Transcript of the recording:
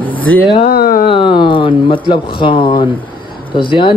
ज़ियान मतलब खान। तो ज़ियान।